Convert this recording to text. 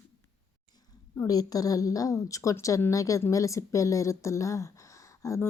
ನೋಡಿ, ಈ ಥರ ಎಲ್ಲ ಉಜ್ಕೊಂಡು ಚೆನ್ನಾಗಿ ಅದ್ಮೇಲೆ ಸಿಪ್ಪೆ ಎಲ್ಲ ಇರುತ್ತಲ್ಲ, ಅದನ್ನು.